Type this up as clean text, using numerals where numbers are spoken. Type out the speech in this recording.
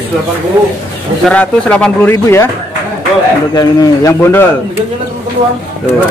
180.000 ya. Untuk yang ini, yang bondol. Tuh.